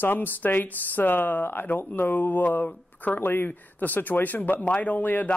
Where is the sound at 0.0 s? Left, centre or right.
Left.